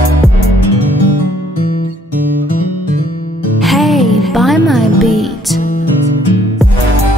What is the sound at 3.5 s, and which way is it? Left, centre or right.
Music, centre.